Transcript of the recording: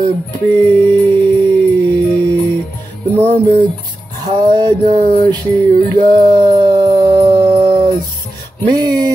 Be the moment I know she does me.